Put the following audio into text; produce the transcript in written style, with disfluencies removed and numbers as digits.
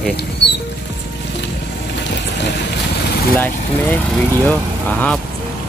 है। लास्ट में वीडियो हाँ।